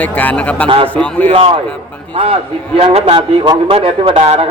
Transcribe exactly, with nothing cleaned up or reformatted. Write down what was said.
รายการนะครับบางที่สอง ห้าสิบที่ร้อย นะครับบางที่ ห้าสิบเพียงครับนาทีของทีมงานเอเทวดานะครับ.